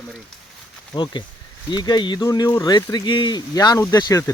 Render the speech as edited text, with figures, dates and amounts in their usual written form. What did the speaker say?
Okay, ಈಗ ಇದು ನೀವು ರೈತರಿಗೆ ಏನು ಉದ್ದೇಶ ಹೇಳ್ತೀರಿ?